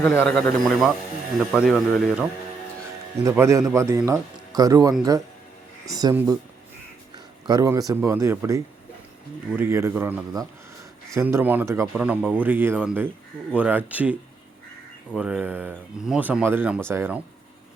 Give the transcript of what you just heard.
அறக்கட்டளை மூலிமா இந்த பதிவு வந்து வெளியேறும். இந்த பதிவு வந்து பார்த்திங்கன்னா கருவங்க செம்பு வந்து எப்படி உருகி எடுக்கிறோன்னது தான். செந்துரமானதுக்கு அப்புறம் நம்ம உருகி இதை வந்து ஒரு அச்சு ஒரு மூசை மாதிரி நம்ம செய்கிறோம்.